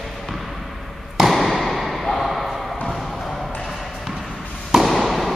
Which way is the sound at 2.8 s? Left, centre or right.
Centre.